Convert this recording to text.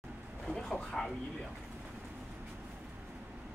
ถือว่าขาวๆอย่างนี้เลยเหรอ?